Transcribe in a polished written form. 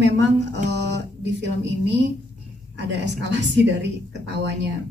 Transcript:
Memang di film ini ada eskalasi dari ketawanya.